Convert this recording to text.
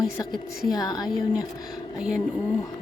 May sakit siya. Ayaw niya. Ayan oh.